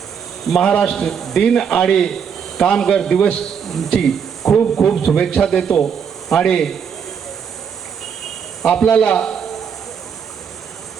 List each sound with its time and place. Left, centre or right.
0.6 s speech: centre
3.6 s speech: centre
8.7 s a man's voice: centre